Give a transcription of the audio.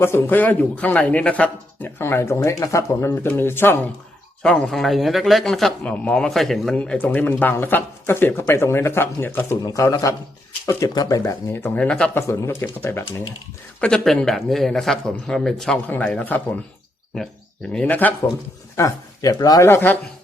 กระสุนเขาก็อยู่ข้างในนี้นะครับเนี่ยข้างในตรงนี้นะครับ ผมมันจะมีช่องข้างในนี้เล็ก ๆ นะครับมองไม่ค่อยเห็นมันไอ้ตรงนี้มันบังนะครับ ก็เสียบเข้าไปตรงนี้นะครับ เนี่ยกระสุนของเขานะครับ ก็เก็บเข้าไปแบบนี้ตรงนี้นะครับ กระสุนก็เก็บเข้าไปแบบนี้ ก็จะเป็นแบบนี้เองนะครับ ผมก็เป็นช่องข้างในนะครับ ผม เนี่ยอย่างนี้นะครับ ผมอ่ะเรียบร้อยแล้วครับ